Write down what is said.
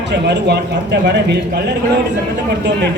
வருவான். அந்த வரவில் கள்ளர்களோடு சம்பந்தப்படுத்துவோம் என்று.